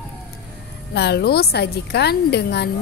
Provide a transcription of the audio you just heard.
Lalu sajikan dengan